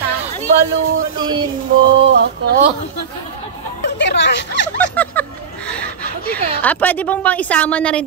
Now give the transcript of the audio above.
Balutin mo ako. Ah, pwede bang isama na rin?